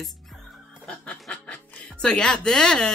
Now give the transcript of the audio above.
So yeah, this.